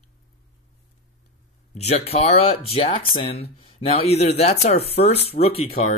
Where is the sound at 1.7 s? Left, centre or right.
Left.